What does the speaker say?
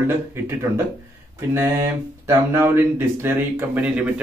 ഇട്ടിട്ടുണ്ട്. പിന്നെ Tamnavulin distillery company limited.